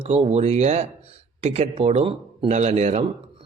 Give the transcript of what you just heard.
உரிய டிக்கெட் போடும் நல்ல நேரம்.